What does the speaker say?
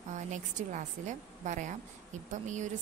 Next ക്ലാസ്സിൽ പറയാം. ഇപ്പം ഈ ഒരു